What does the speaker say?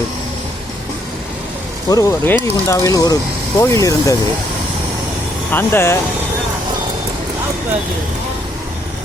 ஒரு ரேணிகுண்டாவில் ஒரு கோயில் இருந்தது. அந்த